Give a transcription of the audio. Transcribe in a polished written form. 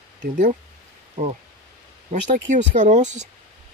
Entendeu? Ó. Mas tá aqui os caroços.